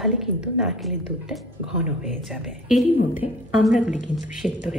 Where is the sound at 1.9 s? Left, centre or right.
Left.